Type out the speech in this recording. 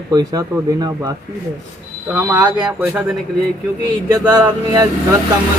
पैसा तो देना बाकी है। तो हम आ गए हैं पैसा देने के लिए, क्योंकि इज्जतदार आदमी है, गलत काम।